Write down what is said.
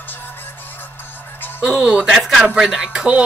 Ooh, that's gotta burn that coal.